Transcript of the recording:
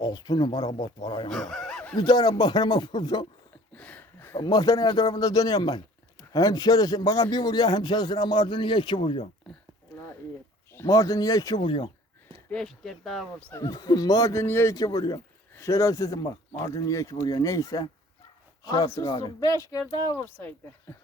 6 numara bot var ayağımda. Bir tane bağrıma vurdu. Masanın etrafında dönüyorum ben. Hemşerisi bana bir vuruyor, hemşerisine Mardin'iye iki vuruyor. Allah iyi. Mardin'iye iki vuruyor. Beş kere daha vursaydı. Mardin'iye iki vuruyor. Şerefsizim bak. Mardin'iye iki vuruyor. Neyse. Şey yaptık abi. Haksızsın, beş kere daha vursaydı.